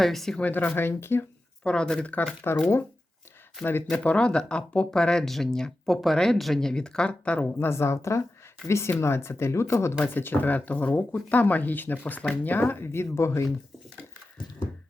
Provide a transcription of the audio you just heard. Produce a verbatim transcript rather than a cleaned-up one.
Вітаю всіх, мої дорогенькі. Порада від карт Таро. Навіть не порада, а попередження. Попередження від карт Таро на завтра, вісімнадцяте лютого двадцять четвертого року, та магічне послання від богинь.